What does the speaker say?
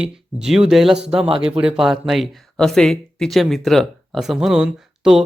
जीव द्यायला सुद्धा मागे पुढे पाहत नाही असे तिचे मित्र, असं म्हणून तो.